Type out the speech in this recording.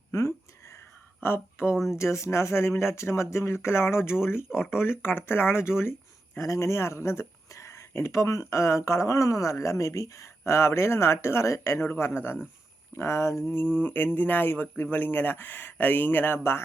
അപ്പം ജസ്ന സലീമിന്റെ അച്ഛന് മദ്യം വിൽക്കലാണോ ജോലി, ഓട്ടോയിൽ കടത്തലാണോ ജോലി? ഞാനങ്ങനെയാണ് അറിഞ്ഞത്. ഇനിയിപ്പം കളവാണെന്നൊന്നും അറിയില്ല, മേ ബി അവിടെയുള്ള നാട്ടുകാർ എന്നോട് പറഞ്ഞതാണ്. എന്തിനാ ഇവളിങ്ങനെ ഇങ്ങനെ.